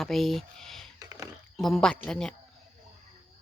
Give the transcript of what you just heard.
ไป บำบัดแล้วเนี่ย